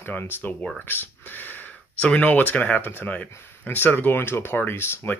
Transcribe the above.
Guns, the works. So we know what's going to happen tonight. Instead of going to a parties like